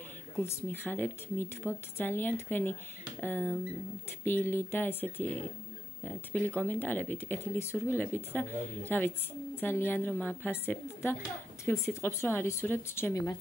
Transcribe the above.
გულს მიხარებთ, მithბობთ ძალიან თქვენი თბილი და ესეთი თბილი კომენტარებით, კეთილი სურვილებით და რა ვიცი, ძალიან რომ აფასებთ და თბილ სიტყვებს რომ არ ისურებთ ჩემ მიმართ.